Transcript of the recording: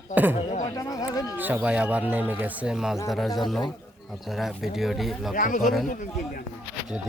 সবাই আবার নেমে গেছে মাছ ধরার জন্য। আপনারা ভিডিওটি লক্ষ্য করেন। যদি।